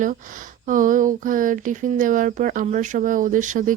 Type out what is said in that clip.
ও ওখানে টিফিন দেওয়ার পর আমরা সবাই ওদের সাথে।